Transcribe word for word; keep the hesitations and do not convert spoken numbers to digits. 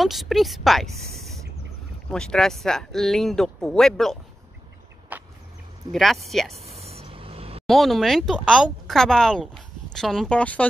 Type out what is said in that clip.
Pontos principais. Mostrar essa lindo pueblo. Gracias. Monumento ao cavalo. Só não posso fazer.